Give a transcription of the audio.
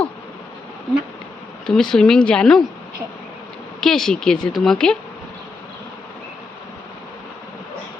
না। তুমি সুইমিং জানো? হ্যাঁ। কে শিখিয়েছে তোমাকে?